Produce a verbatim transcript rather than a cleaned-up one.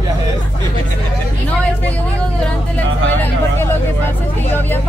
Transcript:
No, es que yo digo durante la escuela, porque lo que pasa es que yo había